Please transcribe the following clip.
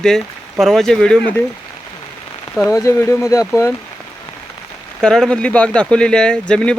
ते परवाच्या व्हिडिओमध्ये आपण कराडमधली बाग दाखवलेली आहे. जमिनी.